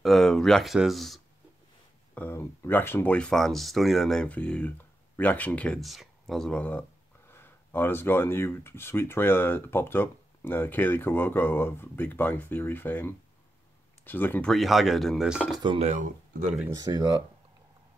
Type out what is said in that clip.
Reactors, Reaction Boy fans, still need a name for you. Reaction Kids. How's about that? I just got a new sweet trailer popped up. Kaley Cuoco of Big Bang Theory fame. She's looking pretty haggard in this thumbnail. I don't know if you can see that.